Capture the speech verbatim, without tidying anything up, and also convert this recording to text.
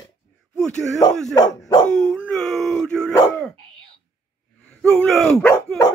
What the hell is that? Oh no, Junior! Oh no! Oh.